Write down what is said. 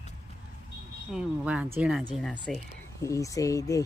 એવું વાં ઝીણા ઝીણા છે, એ છે એ દે.